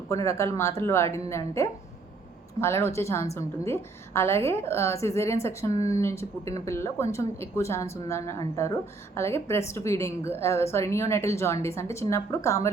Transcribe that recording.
కొన్ని రకాల మాత్రలు వాడింది అంటే వాళ్ళలో వచ్చే ఛాన్స్ ఉంటుంది. అలాగే సిజేరియన్ సెక్షన్ నుంచి పుట్టిన పిల్లలు కొంచెం ఎక్కువ ఛాన్స్ ఉందని అంటారు. అలాగే breast feeding, sorry, neonatal jaundice అంటే చిన్నప్పుడు కామెర్లు.